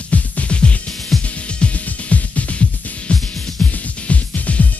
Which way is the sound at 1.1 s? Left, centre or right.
Centre.